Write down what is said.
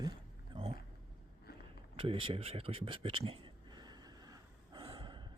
O, czuję się już jakoś bezpieczniej.